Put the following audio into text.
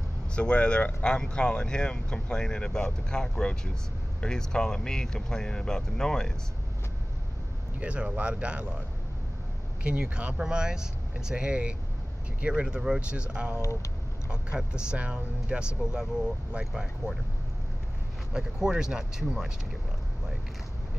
So whether I'm calling him complaining about the cockroaches or he's calling me complaining about the noise. You guys have a lot of dialogue. Can you compromise and say, hey, if you get rid of the roaches, I'll cut the sound decibel level like by a quarter. Like a quarter's not too much to give up. Like,